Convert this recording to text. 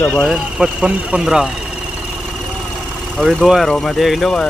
भाई 55-15। अभी दो हैरो में देख लो भाई।